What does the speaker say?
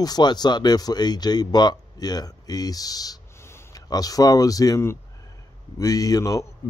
Fights out there for AJ, but yeah, he's, as far as him, you know,